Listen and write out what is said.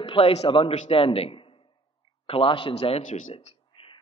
Place of understanding. Colossians answers it.